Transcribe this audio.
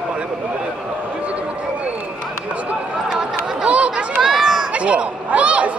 울지도 못하고. 왔다 왔다 왔다. 오, 까시노! 좋아. 오!